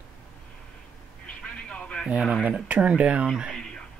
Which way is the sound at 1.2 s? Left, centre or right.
Left.